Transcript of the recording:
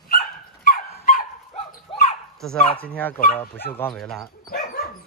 这是今天搞的不锈钢围栏。